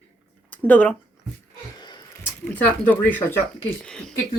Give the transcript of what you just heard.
Добре. Це добріша, ця.